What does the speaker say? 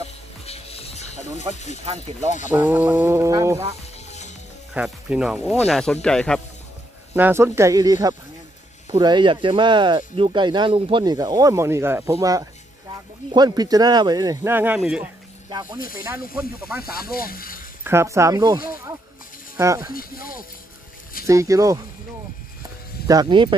ถนนคอนกรีตทางเส้นรองครับ โอ้ ครับพี่น้อง โอ้ น่าสนใจครับ น่าสนใจอีหลีครับ ผู้ใดอยากจะมาอยู่ใกล้นาลุงพลนี่ก็ โอ้ย หม่องนี่ก็ ผมว่าควรพิจารณาไว้นี่ นางามอีหลี จากหม่องนี้ไปนาลุงพลอยู่ประมาณ 3 โล ครับ 3 โล ฮะ 4 กิโล จากนี้ไป